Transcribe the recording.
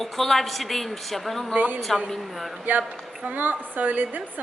O kolay bir şey değilmiş ya. Ben onu ne yapacağım Değil, değil. bilmiyorum. Ya sana söyledim.